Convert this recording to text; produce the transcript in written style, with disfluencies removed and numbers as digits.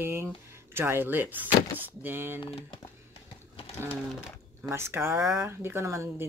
Dry lips. Then, mascara. Hindi ko naman din.